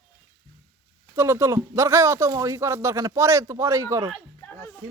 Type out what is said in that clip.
তোলো তোলো, দরকার অত ই করার দরকার নেই, পরে তো পরেই করো।